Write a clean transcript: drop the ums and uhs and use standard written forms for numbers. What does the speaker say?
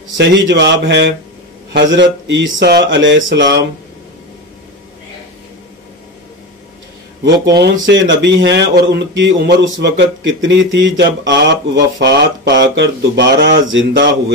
सही जवाब है हज़रत ईसा अलैहिस्सलाम। वो कौन से नबी हैं और उनकी उम्र उस वक़्त कितनी थी जब आप वफ़ात पाकर दोबारा जिंदा हुए?